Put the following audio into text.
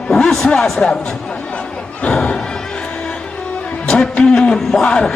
વિશ્વાસ રાખજો. જેટલી માર.